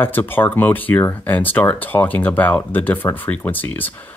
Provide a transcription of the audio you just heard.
Back to park mode here and start talking about the different frequencies.